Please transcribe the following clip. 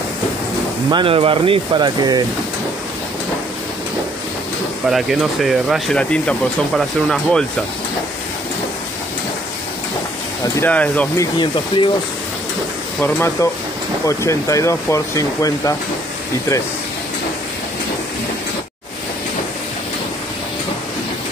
Mano de barniz para que no se raye la tinta, porque son para hacer unas bolsas. La tirada es 2500 pliegos, formato 82 por 53.